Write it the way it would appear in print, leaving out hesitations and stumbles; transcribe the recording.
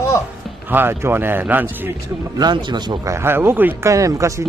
はい、今日はね、ランチの紹介。はい、僕一回ね、昔。